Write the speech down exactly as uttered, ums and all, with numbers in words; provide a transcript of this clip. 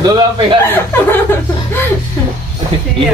No me va a pegar. Sí.